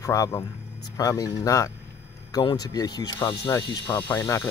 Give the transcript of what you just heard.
Problem. It's probably not going to be a huge problem. It's not a huge problem. Probably not going